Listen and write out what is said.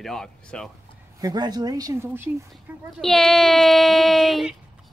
Dog. So, congratulations, Oshie. Congratulations. Yay!